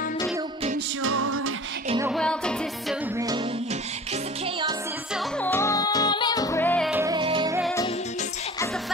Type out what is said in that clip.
The open shore in a world of disarray, 'cause the chaos is a warm embrace. As the